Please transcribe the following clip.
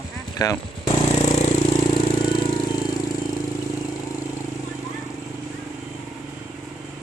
ครับ